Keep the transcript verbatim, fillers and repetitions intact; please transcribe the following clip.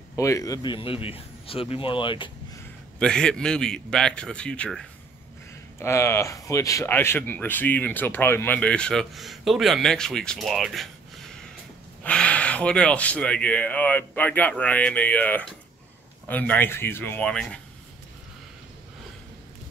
Oh wait, that'd be a movie. So it'd be more like the hit movie Back to the Future. Uh, which I shouldn't receive until probably Monday, so it'll be on next week's vlog. What else did I get? Oh, I, I got Ryan a, uh, a knife he's been wanting.